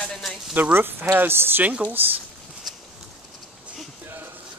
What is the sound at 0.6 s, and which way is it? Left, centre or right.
Speech, right.